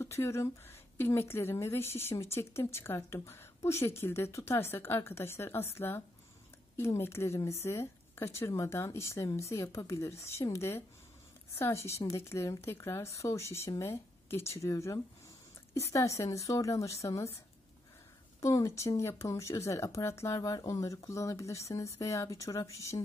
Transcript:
Tutuyorum ilmeklerimi ve şişimi çektim, çıkarttım. Bu şekilde tutarsak arkadaşlar asla ilmeklerimizi kaçırmadan işlemimizi yapabiliriz. Şimdi sağ şişimdekilerimi tekrar sol şişime geçiriyorum. İsterseniz zorlanırsanız bunun için yapılmış özel aparatlar var. Onları kullanabilirsiniz veya bir çorap şişinde.